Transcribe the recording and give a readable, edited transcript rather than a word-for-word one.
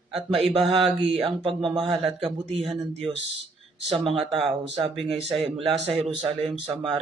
At maibahagi ang pagmamahal at kabutihan ng Diyos sa mga tao. Sabi nga mula sa Jerusalem, Samaria,